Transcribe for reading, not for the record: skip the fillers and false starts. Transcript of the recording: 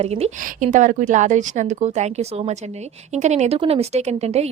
జరిగింది. ఇంతవరకు ఇట్లా ఆదరించినందుకు thank you so much అండి. ఇంకా నేను ఎదుర్కొన్న మిస్టేక్ ఏంటంటే,